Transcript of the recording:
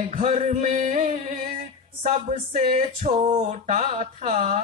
घर में सबसे छोटा था।